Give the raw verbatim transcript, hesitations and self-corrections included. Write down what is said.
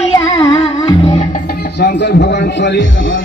शंकर भगवान करिए।